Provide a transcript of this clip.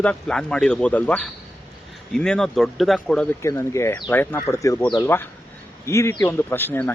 Plan ಮಾಡಿರ್ಬೋದಲ್ವಾ, ಇನ್ನೇನೋ ದೊಡ್ಡದಾಗಿ ಕೊಡೋದಕ್ಕೆ ನನಗೆ ಪ್ರಯತ್ನ ಪಡ್ತಿರ್ಬೋದಲ್ವಾ, ಈ ರೀತಿ ಒಂದು ಪ್ರಶ್ನೆಯನ್ನು.